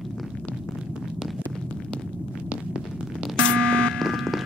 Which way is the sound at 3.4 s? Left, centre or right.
Left.